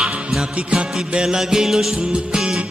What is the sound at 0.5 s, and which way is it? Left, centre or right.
Music, right.